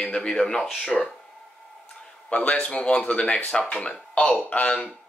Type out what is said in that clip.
In the video, I'm not sure. But let's move on to the next supplement. Oh, and